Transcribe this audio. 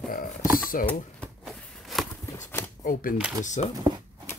So let's open this up.